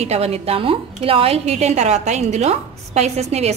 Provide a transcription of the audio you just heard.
Heat అవనిద్దాము. ఇలా oil heat అయిన తర్వాత ఇందులో స్పైసెస్ని.